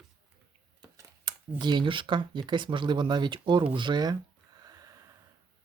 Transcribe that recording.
Денюжка, якесь, можливо, навіть оружие.